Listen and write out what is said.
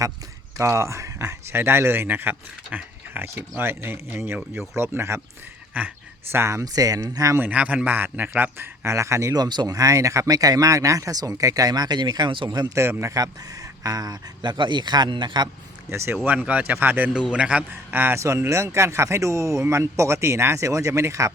ครับก็อ่ะใช้ได้เลยนะครับอ่ะขาคลิปอ้อยนี่ยังอยู่ครบนะครับ อ่ะ355,000 บาทนะครับราคานี้รวมส่งให้นะครับ ไม่ไกลมากนะ ถ้าส่งไกลๆมากก็จะมีค่าขนส่งเพิ่มเติมนะครับ แล้วก็อีกคันนะครับ เดี๋ยวเสี่ยอ้วนก็จะพาเดินดูนะครับส่วนเรื่องการขับให้ดูมันปกตินะ เสี่ยอ้วนจะไม่ได้ขับ